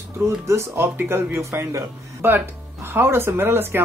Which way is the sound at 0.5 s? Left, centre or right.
Right.